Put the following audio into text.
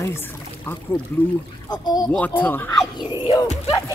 Guys, aqua blue water.